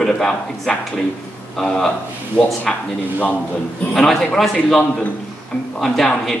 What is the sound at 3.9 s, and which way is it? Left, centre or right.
A man's voice, centre.